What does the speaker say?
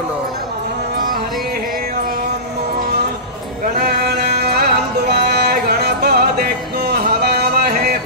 हरिः ओम। गणानां दुवाय गणपतिग्नो हवामहे।